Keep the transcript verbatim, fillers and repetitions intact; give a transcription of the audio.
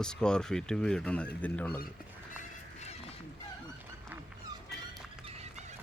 Square feet വീടാണ് ഇതിന്റെ ഉള്ളത്.